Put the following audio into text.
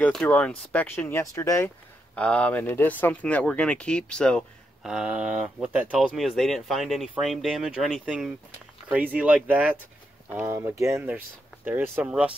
Go through our inspection yesterday, and it is something that we're going to keep. So what that tells me is they didn't find any frame damage or anything crazy like that. Again, there is some rust.